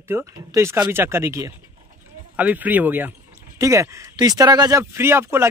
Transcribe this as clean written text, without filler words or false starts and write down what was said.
हो। तो इसका भी चक्का देखिए अभी फ्री हो गया, ठीक है। तो इस तरह का जब फ्री आपको लगे।